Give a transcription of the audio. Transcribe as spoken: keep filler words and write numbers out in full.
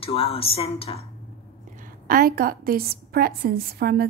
To our center. I got these presents from a.